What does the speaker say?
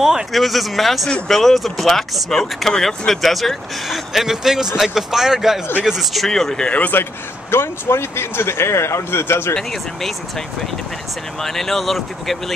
Want. There was this massive billows of black smoke coming up from the desert, and the thing was like the fire got as big as this tree over here. It was like going 20 feet into the air out into the desert. I think it's an amazing time for independent cinema, and I know a lot of people get really